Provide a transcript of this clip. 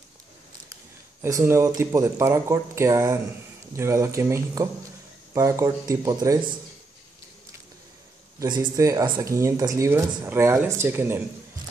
Es un nuevo tipo de paracord que ha llegado aquí a México. Paracord tipo 3. Resiste hasta 500 libras reales. Chequen el.